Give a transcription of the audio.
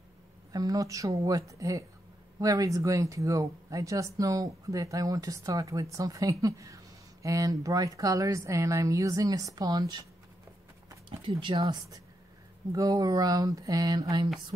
I'm not sure where it's going to go. I just know that I want to start with something and bright colors, and I'm using a sponge to just go around, and I'm